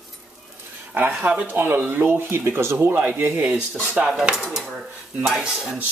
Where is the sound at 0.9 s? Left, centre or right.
Right.